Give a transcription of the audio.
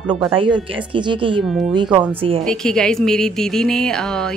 आप लोग बताइए और गैस कीजिए कि ये मूवी कौन सी है। देखिए गाइज, मेरी दीदी ने।